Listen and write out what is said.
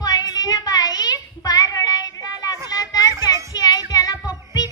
पहिली ना बाई, बाळ रडायला लागला तर त्याची आई त्याला पप्पी.